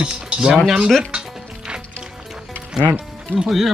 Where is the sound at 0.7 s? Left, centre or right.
Centre.